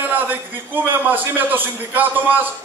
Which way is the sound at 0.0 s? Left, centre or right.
Right.